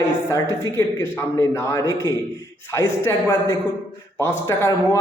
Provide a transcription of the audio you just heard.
সার্টিফিকেটকে সামনে না রেখে সাইজটা একবার দেখুন। 5 টাকার মোয়া।